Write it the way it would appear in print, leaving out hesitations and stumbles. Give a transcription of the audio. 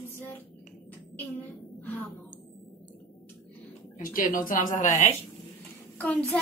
Koncert in H-moll. Ještě jednou, co nám zahraješ? Koncert.